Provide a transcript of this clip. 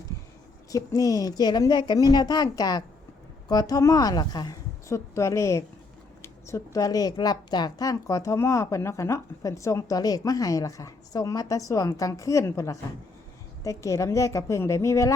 คลิปนี้เจลำไยก็มีแนวทางจากกทมล่ะค่ะ ชุดตัวเลขลับจากทางกทมเพิ่นเนาะค่ะเนาะเพิ่นส่งตัวเลขมาให้ล่ะค่ะส่งมาแตะส่วงกลางคืนเพิ่นล่ะค่ะ แต่เจลำไยก็เพิ่งได้มีเวลา